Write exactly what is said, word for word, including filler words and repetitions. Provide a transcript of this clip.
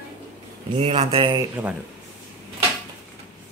Ini lantai berapa, Dok?